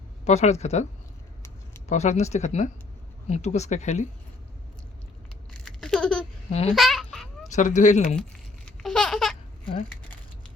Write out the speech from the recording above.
पावसाळ्यात खातात? पावसाळ्यात नसते खात ना? मग तू कसं काय खायली? हं? सर्दी होईल ना मग? हां?